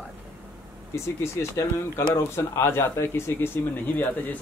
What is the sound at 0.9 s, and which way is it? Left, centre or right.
Speech, left.